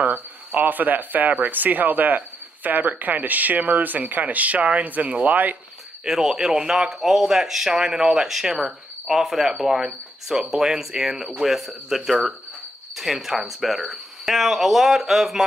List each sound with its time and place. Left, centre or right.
0.0 s speech: right
6.0 s speech: centre